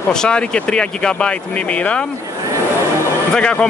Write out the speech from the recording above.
20 και 3 GB μνήμη RAM. 10.